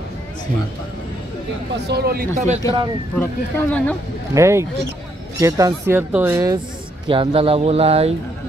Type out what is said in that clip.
Sí. ¿Qué pasó, Lolita Beltrán? Por aquí estamos, ¿no? Hey, ¿qué tan cierto es que anda la bola ahí?